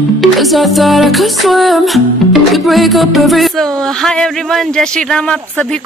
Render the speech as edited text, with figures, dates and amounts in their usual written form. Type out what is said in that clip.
'Cause I thought I could swim, but we break up every. So hi everyone, जय श्री राम आप सभी।